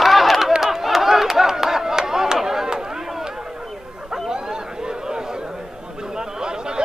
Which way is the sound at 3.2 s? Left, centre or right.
Right.